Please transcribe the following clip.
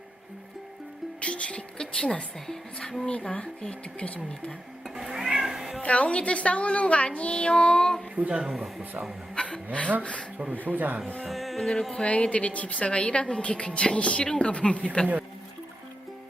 추출이 끝이 났어요. 산미가 꽤 느껴집니다. 야옹이들 싸우는 거 아니에요. 효자손 갖고 싸우나. 그냥 서로 효자하겠다. 오늘은 고양이들이 집사가 일하는 게 굉장히 싫은가 봅니다.